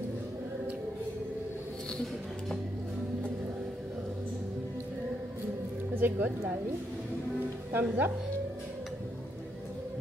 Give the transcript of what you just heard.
Is it good, Lali? Thumbs up?